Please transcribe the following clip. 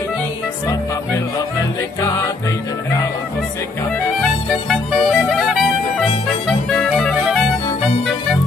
Svatba byla veliká, týden hrála muzika.